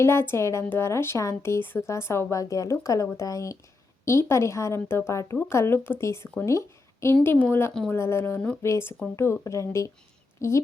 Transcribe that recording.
ఇలా చేయడం ద్వారా శాంతి, సుఖ, సౌభాగ్యాలు కలుగుతాయి. ఈ పరిహారంతో పాటు కల్లుప్పు తీసుకుని ఇంటి మూల మూలలలోనూ వేసుకుంటూ రండి. ఈ